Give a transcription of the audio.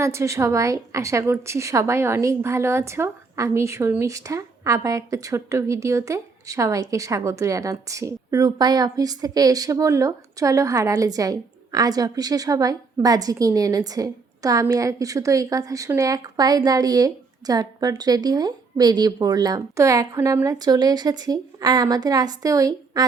আছো সবাই? আশা করছি সবাই অনেক ভালো আছো। আমি শর্মিষ্ঠা, আবার একটা ছোট্ট ভিডিওতে সবাইকে স্বাগত জানাচ্ছি। রূপাই অফিস থেকে এসে বলল, চলো হারালে যাই, আজ অফিসে সবাই বাজি কিনে এনেছে। তো আমি আর কিছু তো এই কথা শুনে এক পায়ে দাঁড়িয়ে ঝটপট রেডি হয়ে বেরিয়ে পড়লাম। তো এখন আমরা চলে এসেছি, আর আমাদের আসতে ওই